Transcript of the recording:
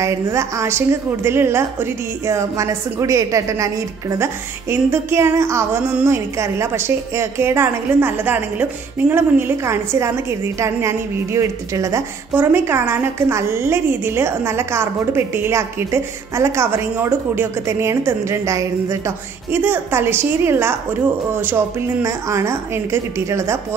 ഉണ്ടായിരുന്നത്. ആശങ്ക കൂടുതലുള്ള ഒരു മനസ്സും കൂടിയായിട്ടാട്ടോ ഞാൻ ഇരിക്കുന്നത്. എന്തൊക്കെയാണ് ആവുന്നൊന്നും എനിക്കറിയില്ല. പക്ഷേ കേടാണെങ്കിലും നല്ലതാണെങ്കിലും നിങ്ങളെ മുന്നിൽ കാണിച്ചു തരാമെന്ന് കരുതിയിട്ടാണ് ഞാൻ ഈ വീഡിയോ എടുത്തിട്ടുള്ളത്. പുറമേ കാണാനൊക്കെ നല്ല രീതിയിൽ നല്ല കാർഡ്ബോർഡ് പെട്ടിയിലാക്കിയിട്ട് നല്ല കവറിങ്ങോട് കൂടിയൊക്കെ തന്നെയാണ് തന്നിട്ടുണ്ടായിരുന്നത് കേട്ടോ. ഇത് തലശ്ശേരിയുള്ള ഒരു ഷോപ്പിൽ നിന്ന് ആണ് എനിക്ക് കിട്ടിയിട്ടുള്ളത്.